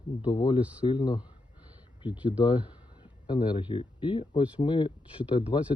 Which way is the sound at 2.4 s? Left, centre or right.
Centre.